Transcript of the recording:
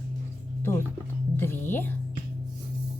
Тут дві.